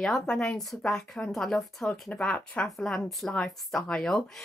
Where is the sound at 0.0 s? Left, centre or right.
Centre.